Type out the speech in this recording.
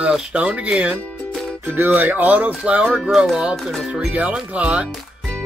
Stoned again to do a autoflower grow off in a 3-gallon pot.